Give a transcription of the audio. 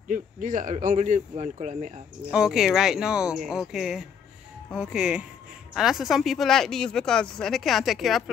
These are only one color me have. Okay, right now. Yeah. Okay. Okay. And I see some people like these because they can't take care of.